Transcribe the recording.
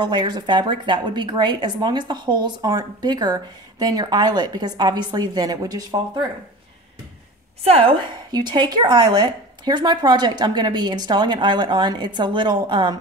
Layers of fabric, that would be great, as long as the holes aren't bigger than your eyelet, because obviously then it would just fall through. So you take your eyelet. Here's my project I'm going to be installing an eyelet on. It's a little